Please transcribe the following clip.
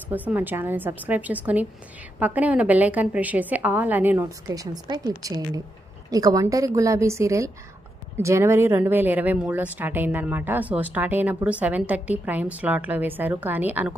కోసం మన ఛానల్ని సబ్స్క్రైబ్ చేసుకొని పక్కనే ఉన్న bell icon press చేసి ఆల్ అనే నోటిఫికేషన్స్పై క్లిక్ చేయండి. ఇక ఒంటరి గులాబీ సీరియల్ జనవరి 2023లో స్టార్ట్ అయిందనమాట. సో స్టార్ట్ అయినప్పుడు 7:30 ప్రైమ్ స్లాట్లో వేశారు. కానీ